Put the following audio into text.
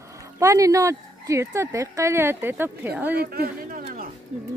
Ba này nó chỉ cho để cái này để tao phèo đi.